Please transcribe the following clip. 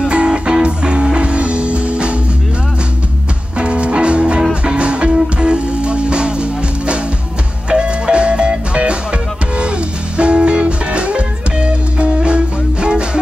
See that?